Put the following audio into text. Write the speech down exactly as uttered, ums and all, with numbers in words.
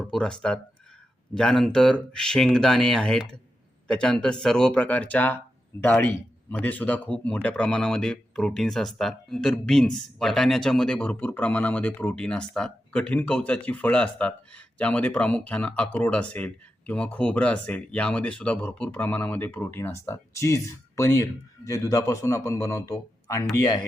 भरपूर असतात. ज्यानंतर शेंगदाणे आहेत. त्याच्यानंतर सर्व प्रकारच्या डाळीमध्ये सुद्धा खूप मोठ्या प्रमाणामध्ये प्रोटीन्स असतात. नंतर बीन्स, वाटाण्याच्यामध्ये भरपूर प्रमाणामध्ये प्रोटीन असतात. कठीण कवचाची फळं असतात, ज्यामध्ये प्रामुख्यानं अक्रोड असेल किंवा खोबरं असेल, यामध्ये सुद्धा भरपूर प्रमाणामध्ये प्रोटीन असतात. चीज, पनीर जे दुधापासून आपण बनवतो, अंडी आहे.